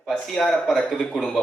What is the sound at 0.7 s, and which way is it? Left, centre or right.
Speech, centre.